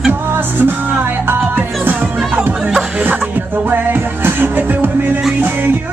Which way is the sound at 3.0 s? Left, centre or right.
Right.